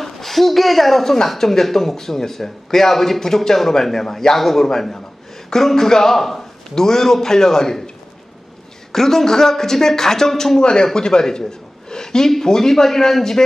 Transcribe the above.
후계자로서 낙점됐던 목숨이었어요. 그의 아버지 부족장으로 말미암아, 야곱으로 말미암아. 그런 그가 노예로 팔려가게 되죠. 그러던 그가 그 집의 가정총무가 돼요. 보디발의 집에서. 이 보디발이라는 집의